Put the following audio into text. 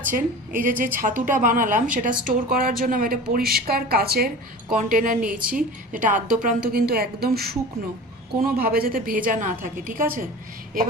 এই যে ছাতুটা বানালাম সেটা স্টোর করার জন্য আমি একটা পরিষ্কার কাচের কন্টেনার নিয়েছি, যেটা আদ্যপ্রান্ত কিন্তু একদম শুকনো, কোনোভাবে যাতে ভেজা না থাকে, ঠিক আছে। এবার।